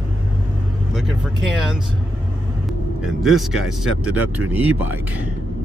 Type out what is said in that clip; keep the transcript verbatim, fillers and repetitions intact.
Looking for cans. And this guy stepped it up to an e-bike.